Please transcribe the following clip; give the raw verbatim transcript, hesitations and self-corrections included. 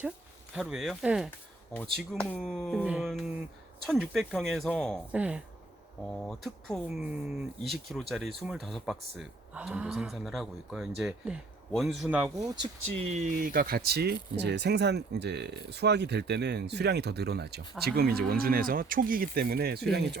하루에요? 네. 어, 지금은 천육백 평에서 네. 어, 특품 이십 킬로그램짜리 스물다섯 박스 정도 아. 생산을 하고 있고요. 이제 네. 원순하고 측지가 같이 이제 네. 생산 이제 수확이 될 때는 수량이 더 늘어나죠. 지금 이제 아. 원순에서 초기이기 때문에 수량이 네.